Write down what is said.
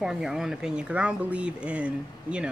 Form your own opinion, because I don't believe in,